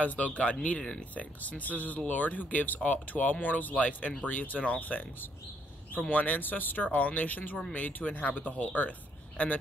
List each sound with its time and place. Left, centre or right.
0.0 s speech: left
0.7 s speech: centre
1.1 s speech: left